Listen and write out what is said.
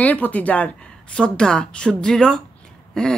প্রতি যার শ্রদ্ধা সুদৃঢ়, হ্যাঁ।